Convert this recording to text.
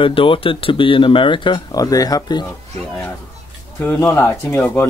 Daughter to be in America? Are they happy? Okay, I ask. Thu no la chimi ogo.